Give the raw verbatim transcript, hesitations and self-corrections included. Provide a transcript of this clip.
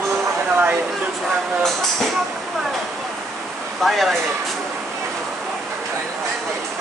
มือมันเป็นอะไรดึงมาเธอ ไส้อะไรเนี่ย